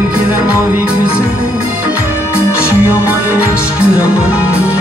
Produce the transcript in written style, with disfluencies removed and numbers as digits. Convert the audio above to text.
Kelar moviy ko'zini, shu yomon yaxshi ko'raman.